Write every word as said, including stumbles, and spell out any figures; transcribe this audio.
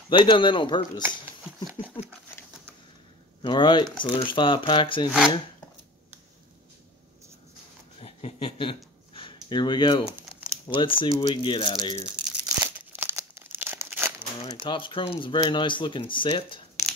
They done that on purpose. All right, so there's five packs in here. Here we go. Let's see what we can get out of here. All right, Topps Chrome's a very nice looking set.